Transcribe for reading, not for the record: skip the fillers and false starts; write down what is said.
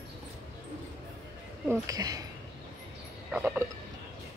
Okay.